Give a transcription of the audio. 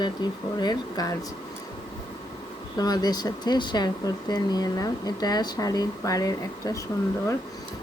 ফোরের কাজ তোমাদের সাথে শেয়ার করতে নিয়ে এলাম। এটা শাড়ির পাড়ের একটা সুন্দর।